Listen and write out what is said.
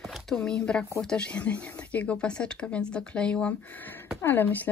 Tu mi brakło też jedynie takiego paseczka, więc dokleiłam, ale myślę,